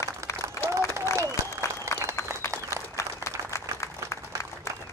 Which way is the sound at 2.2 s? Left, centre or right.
Left.